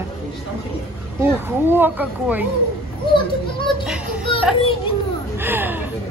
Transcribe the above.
Ого, какой! О, ты посмотри, какая рыбина!